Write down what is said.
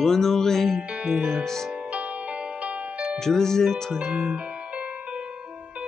Honoré, hélas, je veux être vieux.